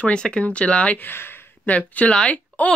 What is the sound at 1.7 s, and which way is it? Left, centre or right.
Speech, left.